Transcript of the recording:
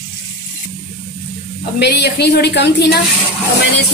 अब मेरी यखनी थोड़ी कम थी ना, तो मैंने।